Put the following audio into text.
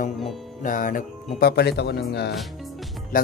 Magpapalit ako ng